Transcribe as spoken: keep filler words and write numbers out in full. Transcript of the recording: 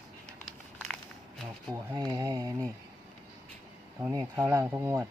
หลวงปู่ให้ให้นี่ ตรงนี้เข้าล่างทุกงวด